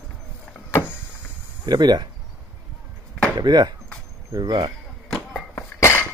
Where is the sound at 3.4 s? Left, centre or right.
Right.